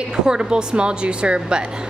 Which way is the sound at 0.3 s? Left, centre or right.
Right.